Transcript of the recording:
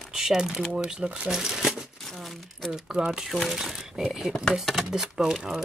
shed doors looks like. The garage doors. This boat.